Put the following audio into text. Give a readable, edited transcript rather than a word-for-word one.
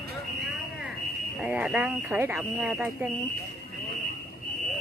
Đây là đang khởi động tay chân.